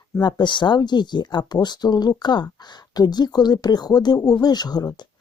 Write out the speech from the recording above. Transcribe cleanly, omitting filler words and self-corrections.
Написав її апостол Лука, тоді, коли приходив у Вишгород.